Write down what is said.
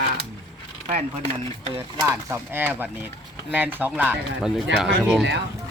แฟนเพิ่นนั่นเปิดร้านซ่อมแอร์วันนี้แลนสองล้าน บรรยากาศครับผม แล้ว